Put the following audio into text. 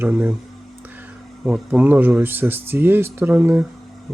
От, помножувач все з цієї сторони.